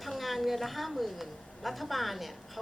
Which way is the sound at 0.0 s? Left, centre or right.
Centre.